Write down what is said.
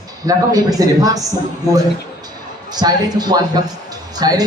แล้วก็มีประสิทธิภาพสูงด้วย ใช้ได้ทุกวันครับ ใช้ได้